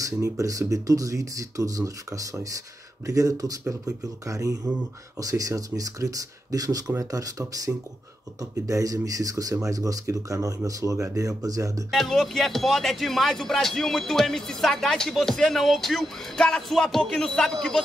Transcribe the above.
Sininho para receber todos os vídeos e todas as notificações. Obrigado a todos pelo apoio e pelo carinho, rumo aos 600 mil inscritos. Deixe nos comentários top 5 ou top 10 MCs que você mais gosta aqui do canal Rima Solo HD, rapaziada. É louco e é foda, é demais o Brasil, muito MC sagaz. Se você não ouviu, cala sua boca e não sabe o que você